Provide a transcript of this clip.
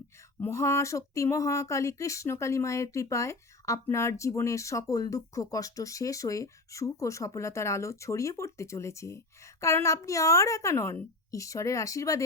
মহাশক্তি মহাকালী কৃষ্ণকালী মায়ের কৃপায় আপনার জীবনের সকল দুঃখ কষ্ট শেষ হয়ে সুখ ও সফলতার আলো ছড়িয়ে পড়তে চলেছে। কারণ আপনি আর একা নন, ঈশ্বরের আশীর্বাদে।